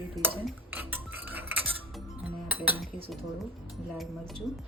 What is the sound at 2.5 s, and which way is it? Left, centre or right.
Speech, centre.